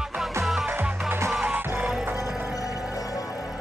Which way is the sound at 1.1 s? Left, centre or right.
Right.